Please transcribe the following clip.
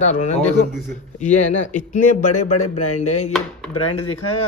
देखो ये है ना, इतने बड़े बड़े ब्रांड है। ये ब्रांड देखा है?